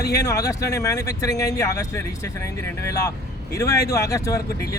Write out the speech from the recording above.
15 ఆగస్టులోనే manufacturing అయింది, ఆగస్టులో registration అయింది. 2025 ఆగస్టు వరకు ఢిల్లీ.